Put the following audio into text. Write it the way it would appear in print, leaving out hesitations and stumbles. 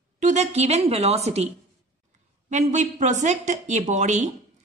to the given velocity. When we project a body